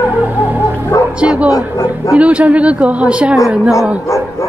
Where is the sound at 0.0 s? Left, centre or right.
Right.